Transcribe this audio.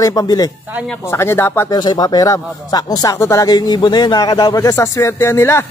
Yung pambili. Sa kanya po. Sa kanya dapat, pero sa ipaperam. Saktong-sakto talaga yung ibon na yun, mga kadabarkads. Sa swerte nila.